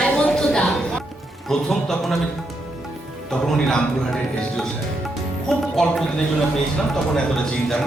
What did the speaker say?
দায়বদ্ধতা। প্রথম তখন উনি রামপুরহাটের এসডিও সাহেব, খুব অল্প দিনের জন্য পেয়েছিলাম, তখন এতটা চিন্তা।